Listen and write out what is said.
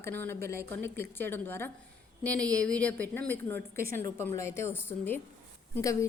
పక్కనే ఉన్న బెల్ ఐకాన్ని క్లిక్ చేయడం ద్వారా నేను ఏ వీడియో పెట్టినా మీకు నోటిఫికేషన్ రూపంలో అయితే వస్తుంది. ఇంకా.